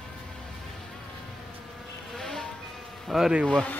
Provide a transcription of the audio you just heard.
अरे वाह।